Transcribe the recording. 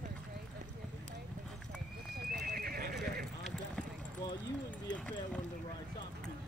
First, right? Over here, this side, or this side? Which side do I go to? Well, you wouldn't be a fair one to ride top.